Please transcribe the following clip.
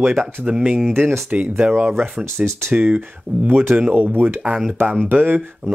Way back to the Ming Dynasty, there are references to wooden or wood and bamboo. I'm not